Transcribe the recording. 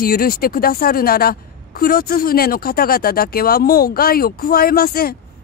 許してくださるなら、黒津船の方々だけはもう害を加えません。